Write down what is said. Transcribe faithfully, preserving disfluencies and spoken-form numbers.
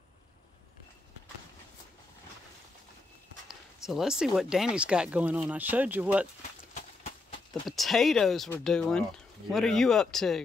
So let's see what Danny's got going on. I showed you what the potatoes were doing. Oh, yeah. What are you up to?